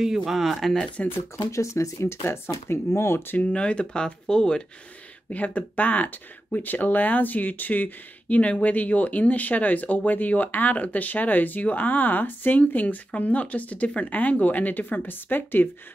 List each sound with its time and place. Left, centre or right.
0.2 s speech: centre
1.3 s speech: left
3.3 s speech: left
5.3 s speech: left